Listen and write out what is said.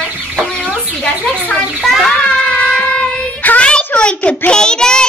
And we will see you guys next time. Bye! Hi, Toycapades!